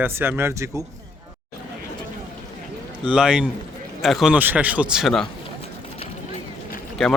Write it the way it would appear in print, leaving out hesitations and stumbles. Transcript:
আছি আমি আর জিকু। লাইন এখনো শেষ হচ্ছে না। ক্যামেরা।